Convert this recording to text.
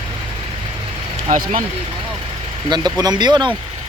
Ayos man. Ang ganda po ng view, ano?